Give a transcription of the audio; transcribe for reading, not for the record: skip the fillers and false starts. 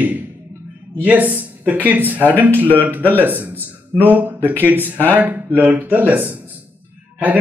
Yes, the kids hadn't learnt the lessons. No, the kids had learnt the lessons. Hadn't.